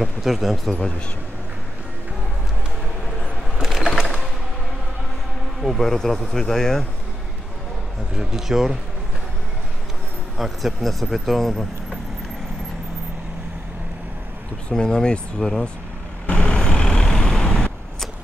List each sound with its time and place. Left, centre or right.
0.0 s speech: centre
0.7 s speech: centre
3.6 s a sound: centre
5.6 s speech: centre
8.2 s speech: centre
10.3 s speech: centre
14.7 s speech: centre
16.3 s vehicle: left